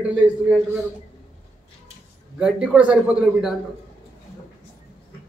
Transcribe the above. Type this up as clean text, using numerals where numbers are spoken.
ఇస్తున్నాయి అంటున్నారు. గడ్డి కూడా సరిపోతలేదు బిడ్డ అంటారు.